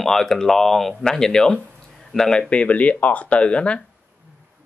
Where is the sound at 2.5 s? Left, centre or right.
Left.